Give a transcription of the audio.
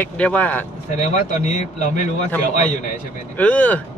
เรียกว่า แสดงว่าตอนนี้เราไม่รู้ว่าเสืออ้อยอยู่ไหนใช่ไหมเนี่ย เออ